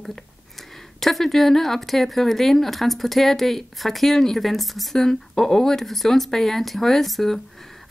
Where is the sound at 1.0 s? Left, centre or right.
Centre.